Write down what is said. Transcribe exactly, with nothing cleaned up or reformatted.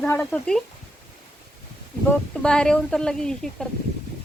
झाडत होती बघ, बाहेर येऊन तर लगेच हे करते.